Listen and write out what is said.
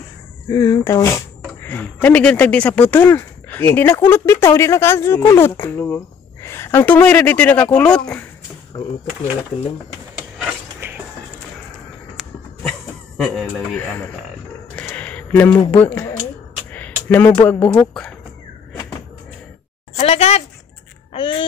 Taw. Dami ganitag di sa puton. Eh. Di na kulot bitaw, di na kulot. Ang tumoy ra dito nakakulot. Ang utok na nakulong. Lami anak ka. Namubo. Namubo ang buhok. Alagad.